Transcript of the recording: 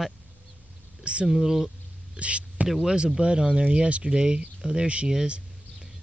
Some little, there was a bud on there yesterday. Oh, there she is.